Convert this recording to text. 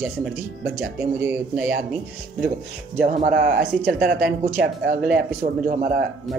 जैसे मर्जी बच जाते हैं, मुझे उतना याद नहीं। तो देखो जब हमारा ऐसे ही चलता रहता है, कुछ अगले एपिसोड में जो हमारा।